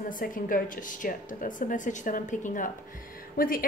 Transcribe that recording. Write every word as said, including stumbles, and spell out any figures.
A second go just yet. That's the message that I'm picking up. With the